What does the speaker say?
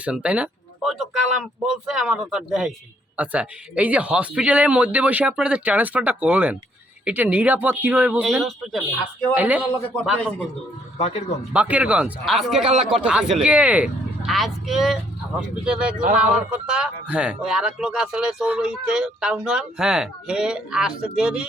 তাই না? ওই তো কালাম বলছে, আমারও তার দেখাইছে। আচ্ছা, এই যে হসপিটালের মধ্যে বসে আপনারা যে ট্রান্সফারটা করলেন, এটা নিরাপদ কিভাবে এই বুঝলেন? হসপিটালে। তাইলে? বাকেরগঞ্জ। বাকেরগঞ্জ। আজকে কাল্লা করতে চাইছিলে? আজকে আজকে হসপিটালে একজন আমার কথা, হ্যাঁ। ওই আর এক লোক আসলে তোর ইতে টাউন হল, হ্যাঁ। হে আসতে দেরি।